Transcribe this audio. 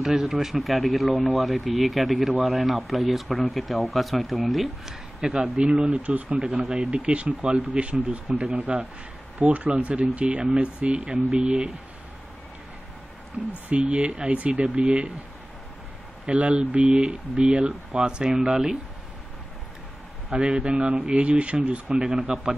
Reservation కేటగిరీలో ఉన్నవారైతే ఏ category వారైనా apply చేసుకోవడానికి అయితే అవకాశం అయితే ఉంది. ఇక దీనిలోని చూసుకుంటే కనుక ఎడ్యుకేషన్ క్వాలిఫికేషన్ చూసుకుంటే కనుక పోస్టులు అనుసరించి MSc, MBA, CA, ICWA, LLBA, BL pass అయి ఉండాలి. అదేవిధంగాను ఏజ్ విషయం చూసుకుంటే కనుక